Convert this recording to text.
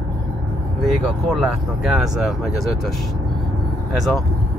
Vége a korlátnak, gázel, megy az ötös. Ez a